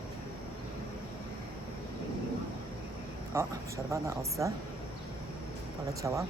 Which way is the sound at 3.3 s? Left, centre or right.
Centre.